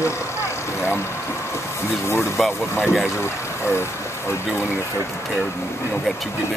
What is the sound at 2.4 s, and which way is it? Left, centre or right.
Speech, centre.